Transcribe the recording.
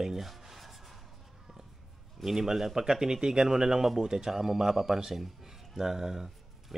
Niya. Minimal lang. Pagka tinitigan mo na lang mabuti, tsaka mo mapapansin na.